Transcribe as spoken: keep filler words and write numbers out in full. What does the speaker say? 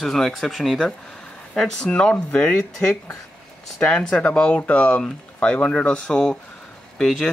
Is no exception either. It's not very thick, stands at about um, five hundred or so pages.